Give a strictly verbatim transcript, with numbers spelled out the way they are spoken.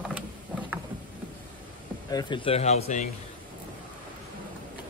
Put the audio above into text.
Air filter housing.